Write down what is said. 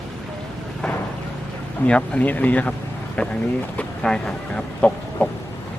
นี่ครับ อันนี้นะครับ ไปทางนี้ชายหาดนะครับ ตก